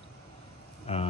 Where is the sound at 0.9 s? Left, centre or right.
Centre.